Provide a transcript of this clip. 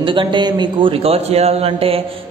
ఎందుకంటే మీకు రికవర్ చేయాలంటే.